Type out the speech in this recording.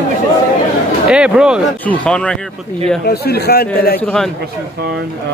Hey, bro. Rasul Khan right here. Put the Yeah. Rasul Khan. Rasul Khan. Rasul Khan.